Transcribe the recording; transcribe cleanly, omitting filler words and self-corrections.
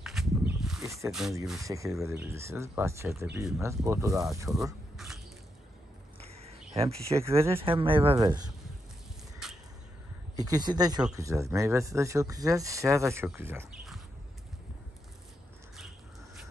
İstediğiniz gibi şekil verebilirsiniz. Bahçede büyümez, bodur ağaç olur. Hem çiçek verir hem meyve verir. İkisi de çok güzel. Meyvesi de çok güzel, çiçeği de çok güzel.